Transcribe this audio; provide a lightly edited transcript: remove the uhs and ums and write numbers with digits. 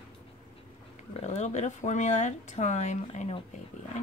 Give her a little bit of formula at a time. I know, baby, I